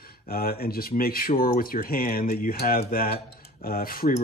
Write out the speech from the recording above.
And just make sure with your hand that you have that free.